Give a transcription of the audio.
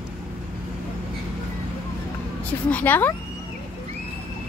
شوفوا محلاهم.